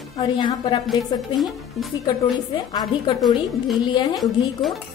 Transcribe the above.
और यहाँ पर आप देख सकते हैं इसी कटोरी से आधी कटोरी घी लिया है। तो घी को